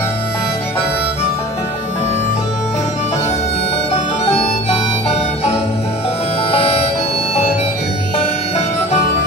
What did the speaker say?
(no speech)